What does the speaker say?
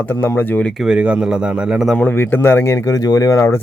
നമ്മൾ ജോലിക്ക് വരിക എന്നുള്ളതാണ്. അല്ലാണ്ട് നമ്മൾ വീട്ടിൽ നിന്ന് ഇറങ്ങി എനിക്കൊരു ജോലി വേണം, അവിടെ.